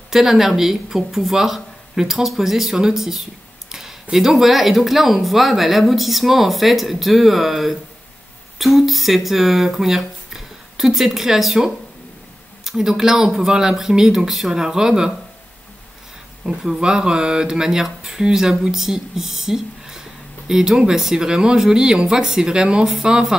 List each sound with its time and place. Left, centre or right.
0.1 s speech: centre
16.4 s speech: centre